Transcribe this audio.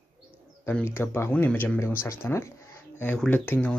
በሚገባ አሁን የመጀመሪያውን ሰርተናል። ሁለተኛውን።